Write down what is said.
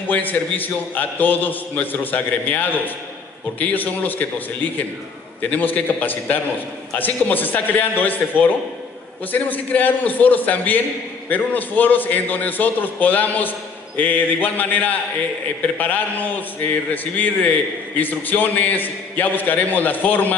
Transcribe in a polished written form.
Un buen servicio a todos nuestros agremiados, porque ellos son los que nos eligen. Tenemos que capacitarnos. Así como se está creando este foro, pues tenemos que crear unos foros también, pero unos foros en donde nosotros podamos de igual manera prepararnos, recibir instrucciones, ya buscaremos las formas.